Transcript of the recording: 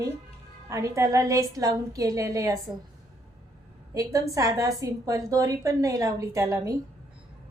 आणि त्याला लेस लावून केलेलं आहे असं एकदम साधा सिंपल, दोरी पण नाही लावली त्याला मी.